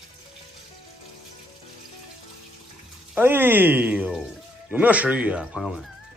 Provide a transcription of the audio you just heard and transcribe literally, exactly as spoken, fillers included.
哎呦，有没有食欲啊，朋友们？